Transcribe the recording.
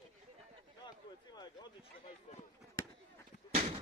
Tako je, cimaj ga, odlično, majstore.